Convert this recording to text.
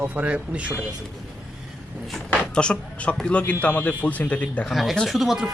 অফারে 1900 টাকা সেল করি, 1900 টাকা। দর্শক, সবগুলো কিন্তু আমাদের ফুল সিনথেটিক দেখানো হ্যাঁ, এখানে হচ্ছে। শুধুমাত্র।